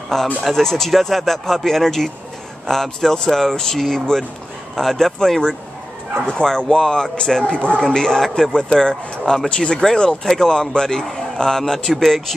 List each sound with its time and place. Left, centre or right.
0.1 s a man's voice: centre